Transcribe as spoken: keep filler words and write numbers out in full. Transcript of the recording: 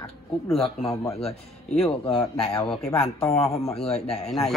cũng được mà mọi người. Ví dụ để vào cái bàn to hoặc mọi người để này.